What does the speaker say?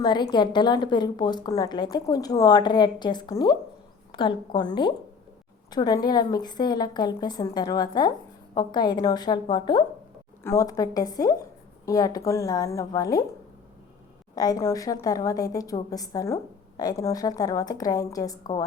మరి గడ్డలాంటి పెరుగు పోసుకున్నట్లయితే కొంచెం వాటర్ యాడ్ చేసుకుని కలుపుకోండి. చూడండి, ఇలా మిక్స్ ఇలా కలిపేసిన తర్వాత ఒక 5 నిమిషాల పాటు మూత పెట్టేసి ఈ అటుకులు నాననివ్వాలి. 5 నిమిషాల తర్వాత అయితే చూపిస్తాను. 5 నిమిషాల తర్వాత గ్రైండ్ చేసుకోవాలి.